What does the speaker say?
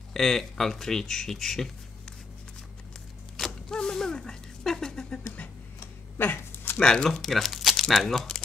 E altri cicci. Beh, bello, grazie, bello.